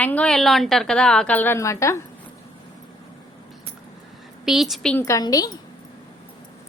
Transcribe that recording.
Mango yellow అంటారు కదా, ఆ కలర్ అనమాట. పీచ్ పింక్ అండి.